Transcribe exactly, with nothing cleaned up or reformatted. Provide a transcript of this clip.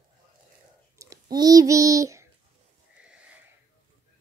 Eevee.